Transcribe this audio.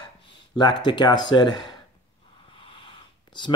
Lactic acid.